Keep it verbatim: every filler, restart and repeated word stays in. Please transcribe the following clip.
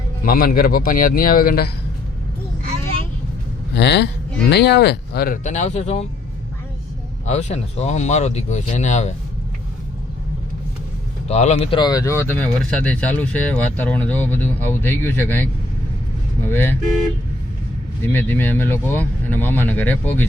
મામાના ઘરે પપ્પાની યાદ નહીં આવે ગંડા? હે, નહીં આવે? અરે, તને આવશે સોહમ? આવશે ને? સોહમ મારો દીકરો છે, એને આવે. તો હાલો મિત્રો, હવે જુઓ તમે, વરસાદે ચાલુ છે, વાતાવરણ જુઓ બધું આવું થઈ ગયું છે કંઈક. હવે ધીમે ધીમે અમે લોકો એના મામાના ઘરે પહોંચી.